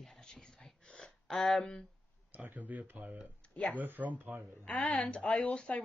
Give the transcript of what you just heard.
The energy, sweet. I can be a pirate. Yes. We're from Pirate Land. And I also